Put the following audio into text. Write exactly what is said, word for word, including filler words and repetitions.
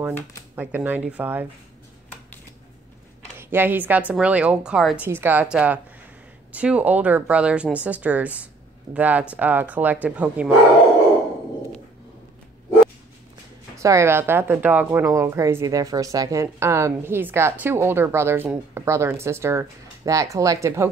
One, like the ninety-five. Yeah, he's got some really old cards. He's got uh, two older brothers and sisters that uh, collected Pokemon. Sorry about that. The dog went a little crazy there for a second. Um, he's got two older brothers and a brother and sister that collected Pokemon.